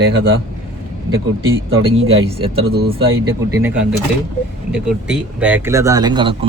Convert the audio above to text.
അതാ എന്റെ കുട്ടി തുടങ്ങി ഗൈസ്. എത്ര ദിവസമായി എന്റെ കുട്ടീനെ കണ്ടിട്ട്. എന്റെ കുട്ടി ബാക്കിൽ അത് അലം കിടക്കണു.